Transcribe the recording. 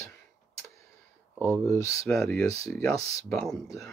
Av Sveriges jazzband.